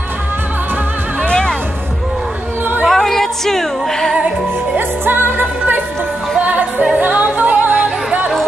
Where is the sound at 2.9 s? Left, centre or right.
Centre.